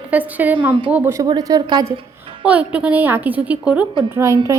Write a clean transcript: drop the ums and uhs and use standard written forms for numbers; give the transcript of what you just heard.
Breakfast সেরে মাম্পুও বসে পড়েছে ওর কাজে। ও একটুখানি আঁকিঝুঁকি করুক, ও ড্রয়িং।